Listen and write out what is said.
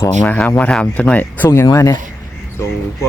ของมาเอามาถามสักหน่อยส่งหยังมาเนี่ย ส่งพวก